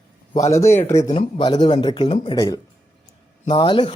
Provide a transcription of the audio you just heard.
വലത് ഏട്രിയത്തിനും വലത് വെൻട്രിക്കിളിനും ഇടയിൽ. 4.